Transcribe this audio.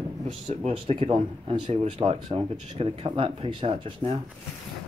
We'll stick it on and see what it's like. So I'm just going to cut that piece out just now.